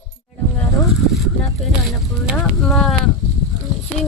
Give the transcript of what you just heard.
Madam గారు, నా పేరు అన్నపూర్ణ. మా శ్రీ.